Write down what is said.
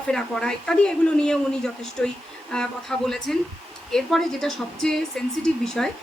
করা ইত্যাদি, এগুলো নিয়ে উনি যথেষ্টই কথা বলেছেন। এরপরে যেটা সবচেয়ে সেন্সিটিভ বিষয়।